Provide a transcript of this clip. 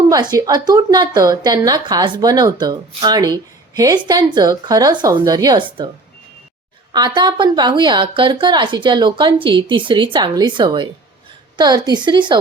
कुटुंबाशी अतूट नातं त्यांना खास बनवतं आणि हेच त्यांचं खरं सौंदर्य असतं. आता आपण पाहूया कर्क राशीच्या लोकांची तिसरी चांगली सवय. तर तिसरी सवय.